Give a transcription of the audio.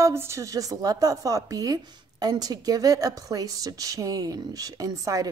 Job is to just let that thought be and to give it a place to change inside of